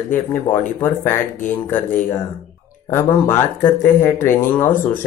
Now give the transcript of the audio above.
अपने बॉडी पर fat gain कर देगा। अब हम बात करते हैं ट्रेनिंग और सोशल।